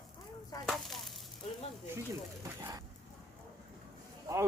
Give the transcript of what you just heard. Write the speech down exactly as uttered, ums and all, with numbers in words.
아유, 잘했다. 얼마인데? 죽인다. 아.